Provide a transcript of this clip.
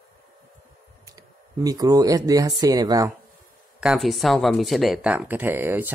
Micro SDHC này vào cam phía sau và mình sẽ để tạm cái thẻ.